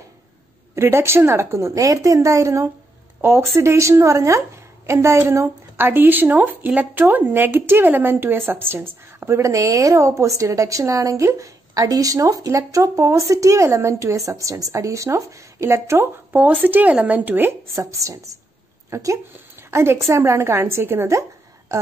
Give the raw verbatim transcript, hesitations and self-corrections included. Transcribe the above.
Reduction നടക്കുന്നു. നേരത്തെ എന്തായിരുന്നു? ഓക്സിഡേഷൻ എന്ന് പറഞ്ഞാൽ എന്തായിരുന്നു? Addition of electronegative element to a substance. അപ്പൊ ഇവിടെ നേരെ ഓപ്പോസിറ്റ്, റിഡക്ഷൻ ആണെങ്കിൽ addition of electro positive element to a substance, addition of electro positive element to a substance. Okay, അതിന്റെ എക്സാമ്പിൾ ആണ് കാണിച്ചേക്കുന്നത്.